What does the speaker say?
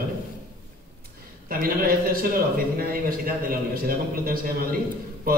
También agradecérselo a la Oficina de Diversidad de la Universidad Complutense de Madrid por